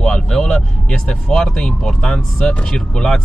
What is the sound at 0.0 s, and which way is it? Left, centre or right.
Vehicle, centre.